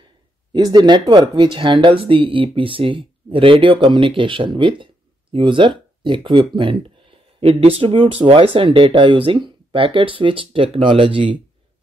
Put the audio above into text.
Is the network which handles the EPC radio communication with user equipment. It distributes voice and data using packet switch technology.